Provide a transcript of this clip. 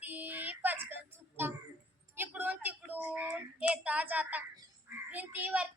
ती पचकन चुकता, इकडून तिकडून येता जाता भिंतीवर.